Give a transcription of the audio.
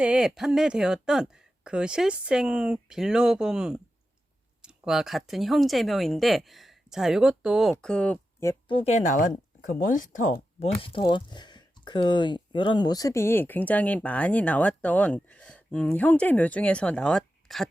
판매되었던 그 실생 빌로붐과 같은 형제묘인데, 자, 이것도 그 예쁘게 나온 그 몬스터 그 요런 모습이 굉장히 많이 나왔던 형제묘 중에서